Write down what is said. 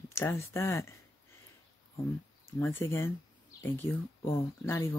That's that. Once again, thank you. Well, not even.